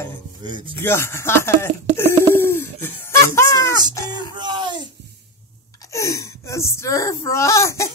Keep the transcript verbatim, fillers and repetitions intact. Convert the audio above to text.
It's God. It's a stir fry. A stir fry.